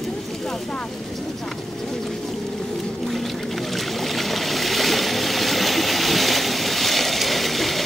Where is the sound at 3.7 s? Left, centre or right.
Centre.